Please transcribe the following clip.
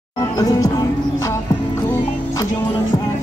It's a drop top, cool. Said you wanna try.